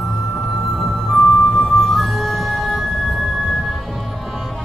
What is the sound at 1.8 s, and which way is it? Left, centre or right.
Music, centre.